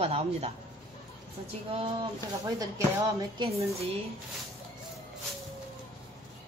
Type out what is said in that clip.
나옵니다. 그래서 지금 제가 보여드릴게요. 몇 개 했는지.